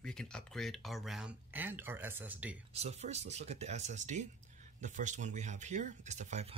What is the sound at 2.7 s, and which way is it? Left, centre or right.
Speech, right.